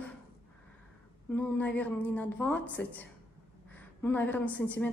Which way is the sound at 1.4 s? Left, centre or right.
Centre.